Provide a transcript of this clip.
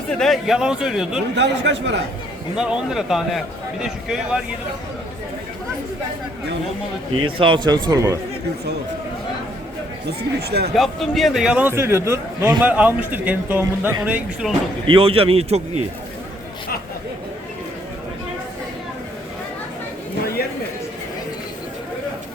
De yalan söylüyordur. Bunun tanesi kaç para? Bunlar 10 lira tane. Bir de şu köyü var 7,5. İyi sağ ol, sen sormalı. Sağ ol. Nasıl gidiyor işler? Yaptım diyen de yalan söylüyordur. Normal almıştır kendi tohumundan. Ona ekmiştir, onu satıyor. İyi hocam, iyi, çok iyi. Bunlar yer mi?